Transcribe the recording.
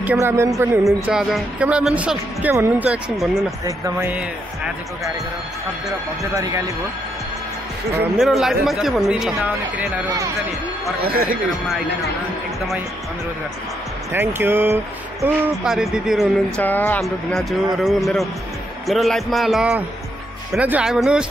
Cameraman पनि हुनुहुन्छ आज। क्यामराम्यान सर के भन्नुहुन्छ, एकछिन भन्नु न। एकदमै आजको कार्यक्रम सभ्य र भव्य तरिकाले भयो। मेरो लाइफमा के भन्नुहुन्छ? नआउने क्रेनहरू हुनुहुन्छ नि, अर्को कार्यक्रममा आइदिनु होला, एकदमै अनुरोध गर्छु। Thank you. ऊ पारी दिदीहरू हुनुहुन्छ, हाम्रो भिनाजुहरू मेरो लाइफमा। ल भिनाजु आयो भन्नुहोस्।